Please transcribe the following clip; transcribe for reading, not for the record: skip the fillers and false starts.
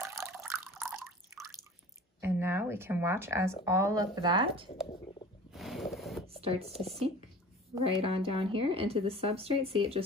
And now we can watch as all of that starts to sink right on down here into the substrate. See, it just